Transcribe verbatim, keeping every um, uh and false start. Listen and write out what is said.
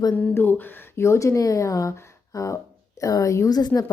ಒಂದು ಯೋಜನೆಯ ಯೂಸಸ್ನ.